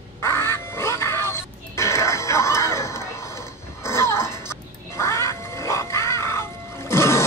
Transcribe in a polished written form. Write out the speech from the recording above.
Look out! Look out!